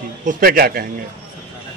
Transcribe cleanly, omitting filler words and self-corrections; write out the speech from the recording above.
उस पर क्या कहेंगे?